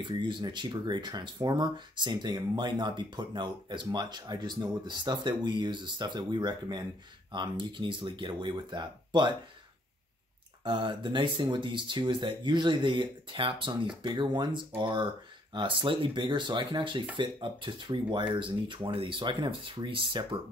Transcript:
If you're using a cheaper grade transformer, same thing, it might not be putting out as much. I just know with the stuff that we use, the stuff that we recommend, you can easily get away with that. But the nice thing with these two is that usually the taps on these bigger ones are slightly bigger, so I can actually fit up to 3 wires in each one of these. So I can have 3 separate